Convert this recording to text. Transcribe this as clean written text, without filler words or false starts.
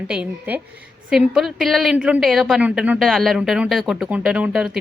అంటే ఇంతే సింపుల్. పిల్లలు ఇంట్లో ఉంటే ఏదో పని ఉంటూనే ఉంటుంది, అల్లరి ఉంటూనే ఉంటుంది, కొట్టుకుంటూనే ఉంటారు.